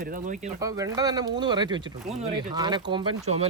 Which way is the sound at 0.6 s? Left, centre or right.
Centre.